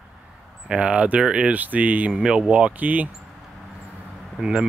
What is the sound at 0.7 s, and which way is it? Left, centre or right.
Speech, centre.